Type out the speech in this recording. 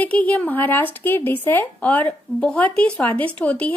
देखिए, ये महाराष्ट्र की डिश है और बहुत ही स्वादिष्ट होती है।